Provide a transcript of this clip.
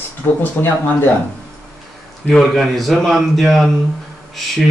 După cum spuneam, an de an. Le organizăm an de an și